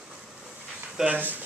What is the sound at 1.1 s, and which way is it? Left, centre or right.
Speech, right.